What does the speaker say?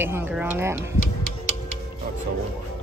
Hanger on it. That's a